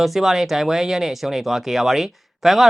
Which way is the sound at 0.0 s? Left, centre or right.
Centre.